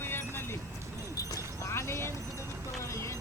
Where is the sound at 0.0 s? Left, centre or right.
Left.